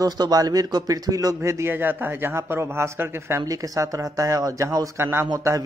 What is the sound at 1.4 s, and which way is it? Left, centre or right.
Speech, right.